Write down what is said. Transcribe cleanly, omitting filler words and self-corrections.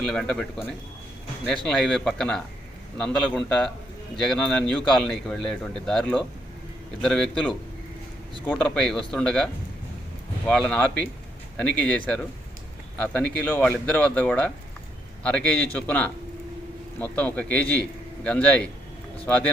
వెంట పెట్టుకొని national highway పక్కన నందలగుంట జగనన్న న్యూ కాలనీకి వెళ్ళేటువంటి దారిలో ఇద్దరు వ్యక్తులు స్కూటర్పై వస్తుండగా వాళ్ళని ఆపి తనిఖీ చేశారు. ఆ తనిఖీలో వాళ్ళిద్దరి వద్ద కూడా అర కేజీ చొప్పున మొత్తం 1 కేజీ గంజాయి స్వాధీనం.